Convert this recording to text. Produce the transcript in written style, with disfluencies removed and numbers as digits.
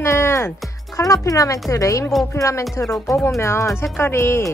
는 칼라 필라멘트, 레인보우 필라멘트로 뽑으면 색깔이